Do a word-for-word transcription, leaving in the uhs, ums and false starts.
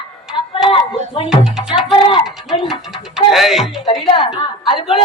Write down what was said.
சப்பர மணி, சப்பர மணி. ஏய். சரிடா, அது போல.